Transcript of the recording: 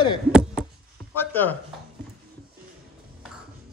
What the?